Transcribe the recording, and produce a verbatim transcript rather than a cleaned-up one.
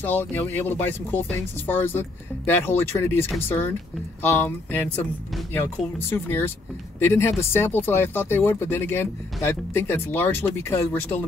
You know, able to buy some cool things as far as the, that Holy Trinity is concerned, um, and some, you know, cool souvenirs. They didn't have the samples that I thought they would, but then again, I think that's largely because we're still in